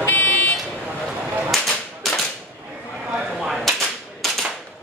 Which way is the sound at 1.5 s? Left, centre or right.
Centre.